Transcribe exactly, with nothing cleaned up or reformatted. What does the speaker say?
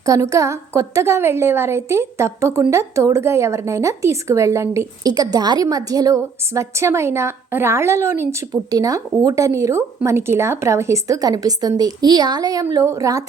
కనుక కొత్తగా వెళ్ళేవారైతే తప్పకుండా తోడుగా ఎవరినైనా తీసుకువెళ్ళండి. ఇక దారి మధ్యలో స్వచ్ఛమైన రాళ్లలో నుంచి పుట్టిన ఊట నీరు మనకిలా ప్రవహిస్తూ కనిపిస్తుంది. ఈ ఆలయంలో రాత్రి.